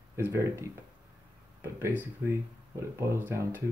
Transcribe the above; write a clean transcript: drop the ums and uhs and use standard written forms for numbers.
It's very deep. But basically, what it boils down to